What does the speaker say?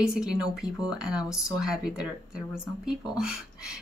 Basically no people, and I was so happy there was no people.